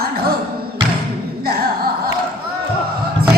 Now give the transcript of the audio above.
녹는다.